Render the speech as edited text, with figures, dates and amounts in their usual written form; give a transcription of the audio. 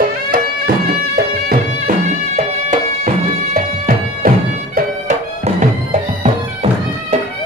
(no speech)